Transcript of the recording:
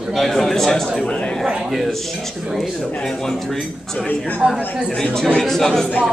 What this has to do with that is she's created a way 813 so that if you're not 8287.